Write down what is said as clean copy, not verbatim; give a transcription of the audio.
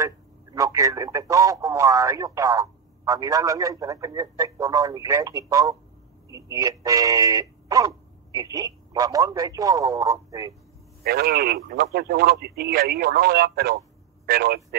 Lo que empezó como a ellos a mirar la vida diferente en ese aspecto, ¿no? En la iglesia y todo. Y sí, Ramón, de hecho, él, no estoy seguro si sigue ahí o no, ¿verdad? Pero.